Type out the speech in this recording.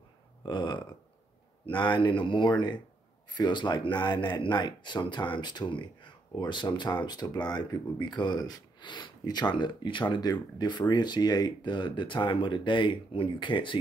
9 in the morning feels like 9 at night sometimes to me, or sometimes to blind people, because you're trying to differentiate the time of the day when you can't see.